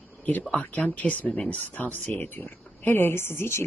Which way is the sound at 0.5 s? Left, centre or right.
Left.